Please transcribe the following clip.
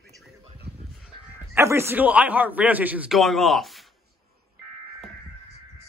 Every single iHeart radio station is going off.